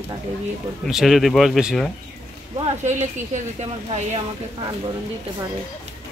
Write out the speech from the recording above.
তাকে বিয়ে করতে। সে যদি বয়স বেশি হয়? বয়স হইলে কি, সে যদি আমার ভাই আমাকে খান বরণ দিতে পারে।